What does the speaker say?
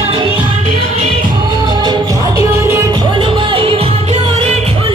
વાગ્યો રે ઢોલ.